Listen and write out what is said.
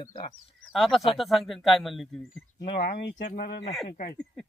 का? आपा स्वतः सांगते काय म्हणली ती. नाही, आम्ही विचारणार नाही काय.